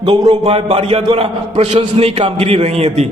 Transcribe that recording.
ગૌરવભાઈ બારિયા દ્વારા પ્રશંસનીય કામગીરી રહી હતી.